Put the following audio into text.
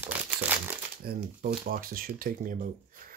But and both boxes should take me about